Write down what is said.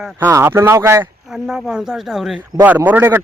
हां, आपलं नाव काय? अण्णा भानुदास डावरे. बर, मरोडे.